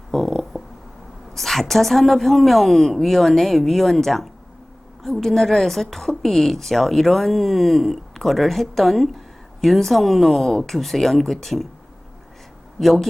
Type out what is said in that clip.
4차 산업혁명위원회 위원장, 우리나라에서 톱이죠. 이런 거를 했던 윤성로 교수 연구팀. 여기.